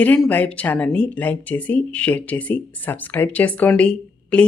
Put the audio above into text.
Kiran vibe ఛానల్ని like చేసి, share చేసి, సబ్స్క్రైబ్ చేసుకోండి. ప్లీజ్.